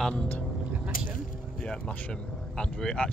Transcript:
And Masham. Yeah, Masham. And we